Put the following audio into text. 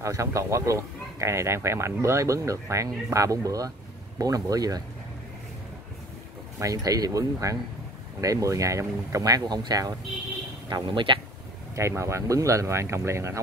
Bao sống toàn quốc luôn. Cây này đang khỏe mạnh, mới bứng được khoảng 3-4 bữa, 4-5 bữa gì rồi. Mai Chiếm Thủy thì bứng khoảng để 10 ngày trong mát cũng không sao hết. Trồng nó mới chắc. Cây mà bạn bứng lên mà bạn trồng liền là nó.